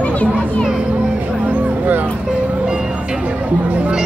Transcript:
对啊。